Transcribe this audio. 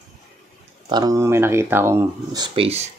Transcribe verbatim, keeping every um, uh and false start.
Parang may nakita akong space.